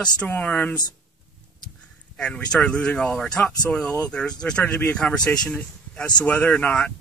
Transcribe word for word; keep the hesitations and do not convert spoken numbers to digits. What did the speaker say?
Storms, and we started losing all of our topsoil, there's, there started to be a conversation as to whether or not